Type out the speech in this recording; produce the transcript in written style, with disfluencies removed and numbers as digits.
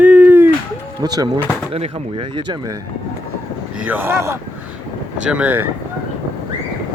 No czemu? Ja nie hamuję. Jedziemy. Ja. Jedziemy.